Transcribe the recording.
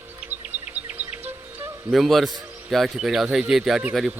Members त्या ठिकाणी असायचे. त्या ठिकाणी.